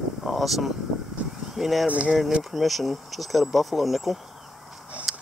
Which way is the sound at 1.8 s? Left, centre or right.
Right.